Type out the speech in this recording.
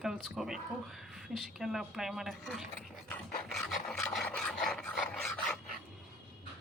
ಕಲಿಸ್ಕೋಬೇಕು ಫಿಶ್ಗೆಲ್ಲ apply ಮಾಡೋಕ್ಕೆ.